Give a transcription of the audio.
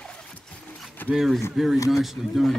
Very, very nicely done.